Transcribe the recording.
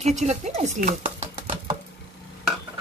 अच्छी लगती है ना, इसलिए।